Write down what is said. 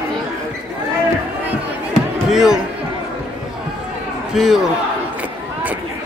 Peel. Peel.